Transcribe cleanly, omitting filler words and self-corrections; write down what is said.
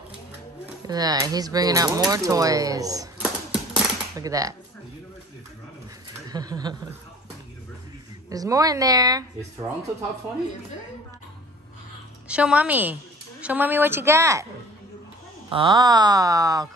Yeah, he's bringing out more toys. Look at that. There's more in there. Is Toronto top 20? Show mommy. Show mommy what you got. Oh.